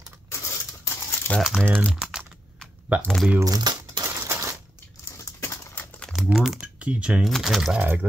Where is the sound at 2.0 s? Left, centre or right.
Centre.